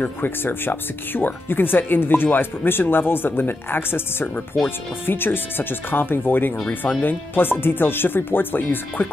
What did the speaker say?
Your QuickServe shop secure. You can set individualized permission levels that limit access to certain reports or features, such as comping, voiding, or refunding. Plus, detailed shift reports let you quickly